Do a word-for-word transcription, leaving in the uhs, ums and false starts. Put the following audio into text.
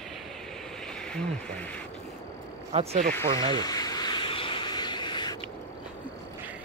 Anything. I'd settle for another.